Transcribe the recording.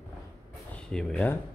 시우야.